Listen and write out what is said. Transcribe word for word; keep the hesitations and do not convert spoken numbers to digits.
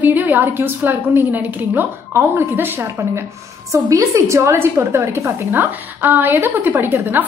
Video யாருக்கு யூஸ்ஃபுல்லாக இருக்கும்னு நீங்க நினைக்கிறீங்களோ அவங்களுக்கு இதை ஷேர் பண்ணுங்க. So BSc geology பொறுத்த வரைக்கும் பார்த்தீங்கன்னா எதை பத்தி படிக்கிறதுனா